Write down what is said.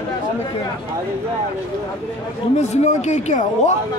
Dumi зелёнка ekan. Oq.